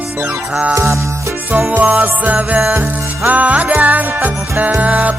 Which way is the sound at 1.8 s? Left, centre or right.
Right.